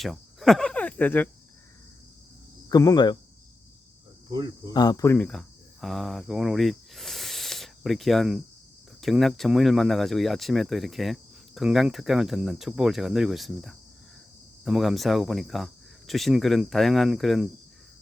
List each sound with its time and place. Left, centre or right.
0.0 s cricket: centre; by 1.3 s left
2.6 s speech: left
4.3 s cricket: right
4.7 s speech: left
5.1 s speech: centre